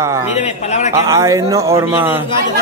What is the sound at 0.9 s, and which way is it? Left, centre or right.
Speech, centre.